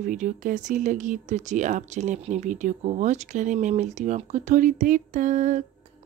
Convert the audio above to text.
Video कैसी लगी। तो जी आप चलें अपनी वीडियो को वॉच करें, मैं मिलती हूँ आपको थोड़ी देर तक।